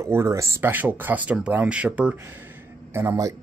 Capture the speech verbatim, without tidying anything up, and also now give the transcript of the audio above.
Order a special custom brown shipper. And I'm like,